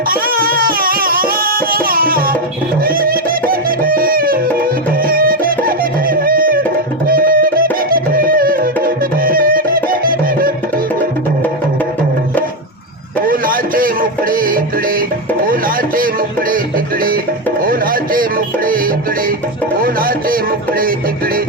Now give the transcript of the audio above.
कोणाचे मुकडे इकडे, कोणाचे मुकडे तिकडे, कोणाचे मुकडे इकडे, कोणाचे मुकडे तिकडे.